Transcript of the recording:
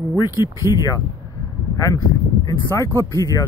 Wikipedia and Encyclopedia.